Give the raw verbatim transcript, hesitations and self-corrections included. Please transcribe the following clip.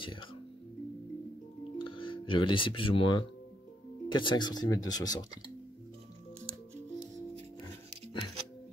Tiers. Je vais laisser plus ou moins quatre à cinq centimètres de soie sortie.